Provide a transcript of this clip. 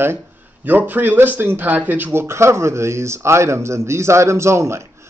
Okay? Your pre-listing package will cover these items and these items only.